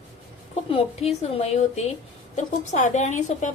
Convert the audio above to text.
खूप मोठी सुरमई होती. तर खूप साध्या आणि सोप्या.